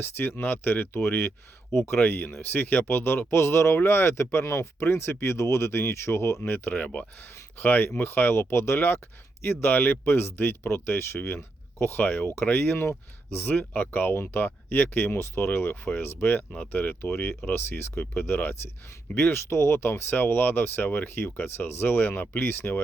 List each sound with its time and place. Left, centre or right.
0.0 s speech: left
6.4 s speech: left
11.9 s speech: left
12.7 s speech: left
15.1 s speech: left
15.4 s speech: left
19.5 s speech: left